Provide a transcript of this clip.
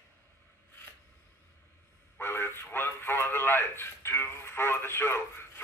Well, it's one for the lights, two for the show.